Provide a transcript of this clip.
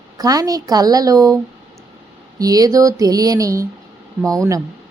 కానీ కళ్ళలో ఏదో తెలియని మౌనం.